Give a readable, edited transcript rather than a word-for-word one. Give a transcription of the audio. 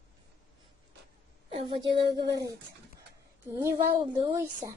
Водяной говорит: не волнуйся.